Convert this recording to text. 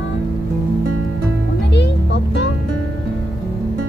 오늘이 뽀뽀.